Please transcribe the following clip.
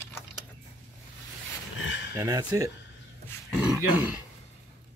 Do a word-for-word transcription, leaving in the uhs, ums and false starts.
And that's it. There you go.